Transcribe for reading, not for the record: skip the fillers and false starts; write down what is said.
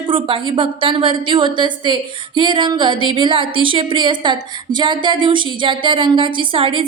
कृपा ही भक्तांवरती होत असते. हे रंग देवीला अतिशय प्रिय असतात. ज्या त्या दिवशी ज्या त्या रंगाची साडी.